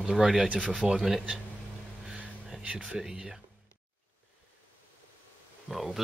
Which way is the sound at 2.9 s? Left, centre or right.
Centre.